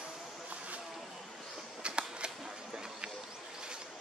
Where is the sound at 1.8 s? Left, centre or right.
Right.